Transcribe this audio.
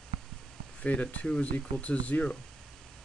Theta 2 is equal to 0.